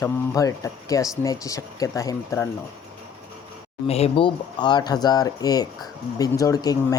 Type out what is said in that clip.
100% असण्याची शक्यता आहे मित्रांनो. मेहबूब 8001, बिंजोड किंग.